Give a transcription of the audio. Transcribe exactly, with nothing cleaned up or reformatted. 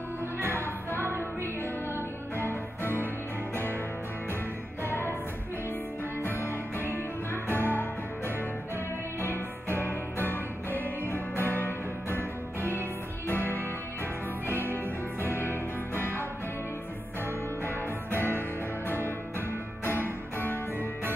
Now I found a real love, you'll never fool me again. Last Christmas I gave you my heart, but the very next day you gave it away. This year, to save me from tears, I'll give it to someone special.